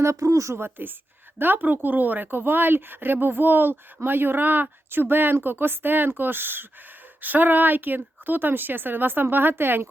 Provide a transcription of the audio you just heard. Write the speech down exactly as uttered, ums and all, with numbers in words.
Напружуватись. Да, прокурори, Коваль, Рябовол, Майора, Чубенко, Костенко, Ш... Шарайкін, хто там ще серед вас там багатенько.